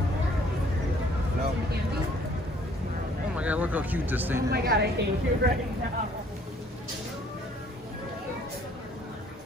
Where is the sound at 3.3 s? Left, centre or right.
Centre.